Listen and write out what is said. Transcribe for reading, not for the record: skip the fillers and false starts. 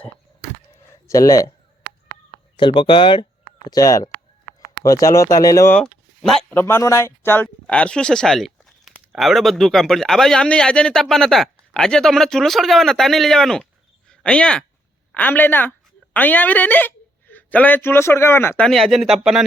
ચાલ લે, ચાલ પકડ, ચાલ હવે ચાલો, તા લઈ લો. નાય રમવાનું નાય, ચાલ. આર શું છે સાલી, આવડે બધું કામ પણ આ બાજુ આમ નહીં. આજે નહીં તાપવાના હતા, આજે તો હમણાં ચૂલો સળગાવવાના, તા નહીં લઈ જવાનું. અહીંયા આમ લઈને અહીંયા આવી રહી ને. ચાલો, એ ચૂલો સળગાવવાના, તાની આજે નહીં તાપવાના.